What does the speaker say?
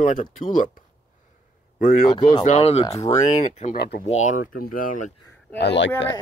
Like a tulip. Where it goes down in the drain, it comes out, the water comes down like. I like that.